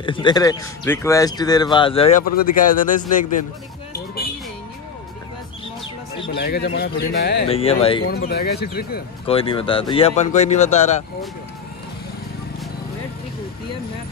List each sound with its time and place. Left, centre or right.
0.0 s speech: centre
3.9 s music: left
6.2 s speech: left
7.4 s speech: centre
8.0 s speech: left
9.2 s speech: centre